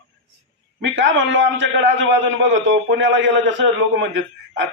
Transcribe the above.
मी का म्हणलो आमच्याकडे आजूबाजून बघतो, पुण्याला गेलं कसं लोक म्हणतात.